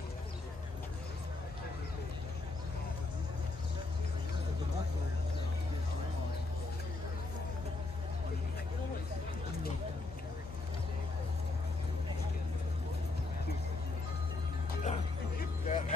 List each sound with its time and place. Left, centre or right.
14.9 s music: left